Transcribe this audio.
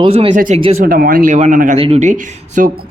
రోజు message check చేస్తుంటా morning లేవన్నా నాకు అదే డ్యూటీ. సో.